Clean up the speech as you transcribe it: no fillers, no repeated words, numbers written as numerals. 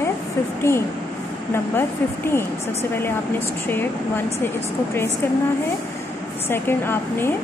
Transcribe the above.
15, number 15। सबसे पहले आपने स्ट्रेट वन से इसको ट्रेस करना है। सेकंड आपने।